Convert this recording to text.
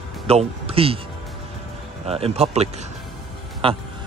Don't pee in public ha.